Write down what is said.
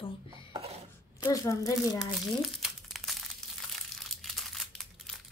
Τέλος πάντων, δεν πειράζει.